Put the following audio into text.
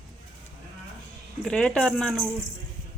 Great అర్నా నువ్వు.